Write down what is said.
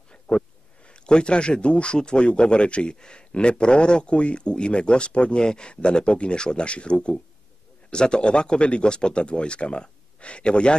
Koji traže dušu tvoju govoreći, ne prorokuj u ime Gospodnje da ne pogineš od naših ruku. Zato ovako veli Gospod nad vojskama. Evo ja